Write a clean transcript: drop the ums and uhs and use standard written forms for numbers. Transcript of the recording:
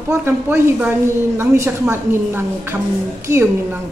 Por kan poi hi ba ngi nangne shakhmat ngin nang kham kiew, ngin nang.